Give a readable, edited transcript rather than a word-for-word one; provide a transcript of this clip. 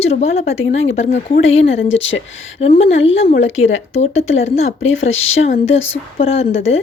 ரூபாயில் பார்த்தீங்கன்னா இங்கே பாருங்கள் கூடையே நிறைஞ்சிருச்சு. ரொம்ப நல்ல முளைக்கீரை, தோட்டத்துலேருந்து அப்படியே ஃப்ரெஷ்ஷாக வந்து சூப்பராக இருந்தது.